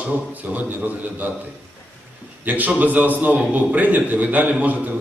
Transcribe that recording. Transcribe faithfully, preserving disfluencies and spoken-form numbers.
Що сьогодні розглядати? Якщо би за основу був прийнятий, ви далі можете.